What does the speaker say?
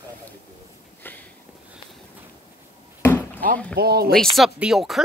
I'm balling. Lace up the old.